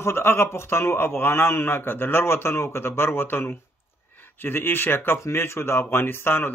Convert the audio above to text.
خو د هغه پښتنو افغانانو نه، که د لر وطنو که د بر وطنو، چې د ایشیا کپ میچ د افغانستان او.